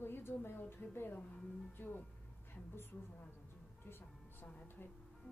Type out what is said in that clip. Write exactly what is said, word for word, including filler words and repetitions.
我一周没有推背的话，他们就很不舒服那种，就就想想来推。